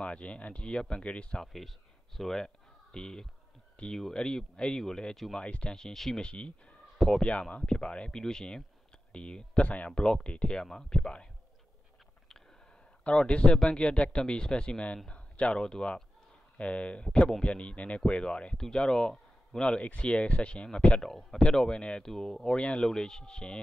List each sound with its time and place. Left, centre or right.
0.0 s speech: left
1.4 s speech: centre
13.0 s speech: centre
22.6 s speech: centre